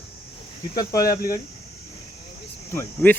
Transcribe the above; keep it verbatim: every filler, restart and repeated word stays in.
तिथंच पळले आपली गाडी. वीस.